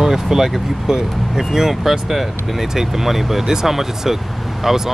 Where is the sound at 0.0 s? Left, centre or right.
Centre.